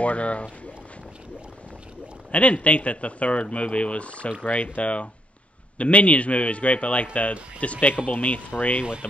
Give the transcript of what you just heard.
Order. I didn't think that the third movie was so great, though. The Minions movie was great, but like the Despicable Me 3 with the